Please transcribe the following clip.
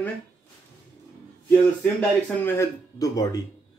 में कि अगर सेम डायरेक्शन में है दो बॉडी।